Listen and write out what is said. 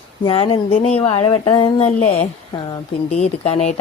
ഞാൻ എന്തിനാ ഈ വാഴ വെട്ടണമെന്നല്ലേ? പിണ്ടി എടുക്കാനായിട്ട്.